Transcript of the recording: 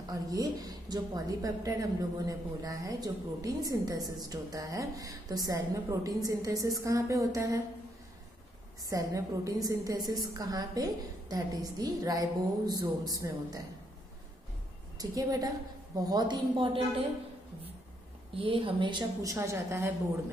और ये जो पॉलीपेप्टाइड हम लोगों ने बोला है जो प्रोटीन सिंथेसिस होता है, तो सेल में प्रोटीन सिंथेसिस कहाँ पे होता है? सेल में प्रोटीन सिंथेसिस कहाँ पे? That is the ribosomes में होता है। ठीक है बेटा, बहुत ही इंपॉर्टेंट है ये, हमेशा पूछा जाता है बोर्ड में।